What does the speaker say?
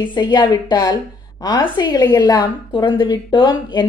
செய்யாவிட்டால் ஆசைகளையெல்லாம் துறந்துவிட்டோம்.